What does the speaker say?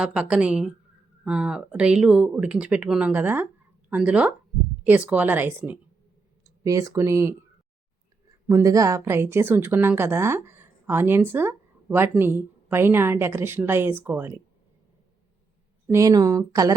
పక్కనే రొయ్యలు ఉడికించి పెట్టుకున్నాం కదా, అందులో వేసుకోవాలి. రైస్ని వేసుకుని ముందుగా ఫ్రై చేసి ఉంచుకున్నాం కదా ఆనియన్స్, వాటిని పైన డెకరేషన్లా వేసుకోవాలి. నేను కలర్.